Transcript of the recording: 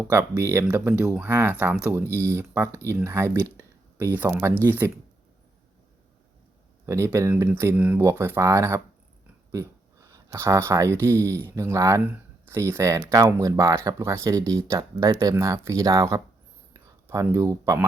กับ BMW 530e Plug-in Hybrid ปี 2020 ตัวนี้เป็นเบนซินบวกไฟฟ้านะครับ ราคาขายอยู่ที่1,490,000 บาทครับ ลูกค้าเครดิตดีจัดได้เต็มนะครับฟรีดาวน์ครับ ผ่อนอยู่ประมาณ